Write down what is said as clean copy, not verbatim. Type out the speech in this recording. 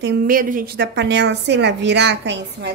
Tenho medo, gente, da panela, sei lá, virar, cair em cima.